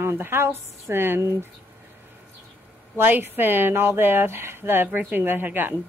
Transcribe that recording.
The house and life and all that, everything that had gotten